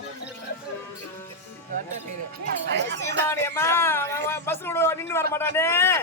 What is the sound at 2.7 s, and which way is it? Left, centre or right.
Speech, right.